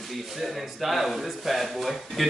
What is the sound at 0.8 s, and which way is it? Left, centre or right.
Speech, centre.